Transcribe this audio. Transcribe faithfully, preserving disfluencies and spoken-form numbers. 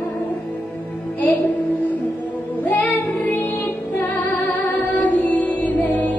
Ei mulle riittää viimein.